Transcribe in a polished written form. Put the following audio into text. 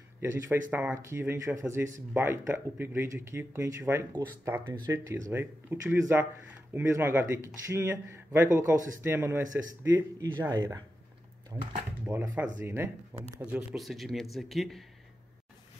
E a gente vai instalar aqui, a gente vai fazer esse baita upgrade aqui, que a gente vai gostar, tenho certeza. Vai utilizar o mesmo HD que tinha, vai colocar o sistema no SSD e já era. Então, bora fazer, né? Vamos fazer os procedimentos aqui.